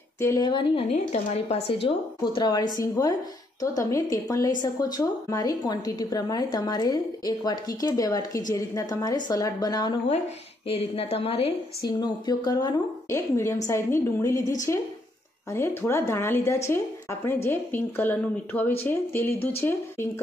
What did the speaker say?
તે લેવાની અને તમારી પાસે જો ફોતરાવાળી સિંગ હોય તો તમે તે પણ લઈ શકો છો. મારી ક્વોન્ટિટી પ્રમાણે તમારે એક વાટકી કે બે વાટકી જે રીતના તમારે સલાડ બનાવવાનો હોય એ રીતના તમારે સિંગનો ઉપયોગ કરવાનો. એક મીડિયમ સાઇઝની ડુંગળી લીધી છે અને થોડા ધાણા લીધા છે. આપણે જે પિંક કલરનું મીઠું આવે છે તે લીધું છે. પિંક.